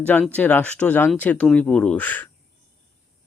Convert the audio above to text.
জানছে, রাষ্ট্র জানছে তুমি পুরুষ।